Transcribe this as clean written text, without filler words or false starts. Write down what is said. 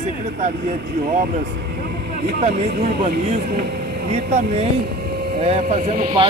Secretaria de Obras e também do Urbanismo e também fazendo parte.